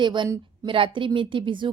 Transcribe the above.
सेवन, रात्री मेथी भिजू.